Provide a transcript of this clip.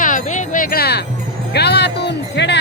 वेगवेगळ्या गावातून, खेड्या.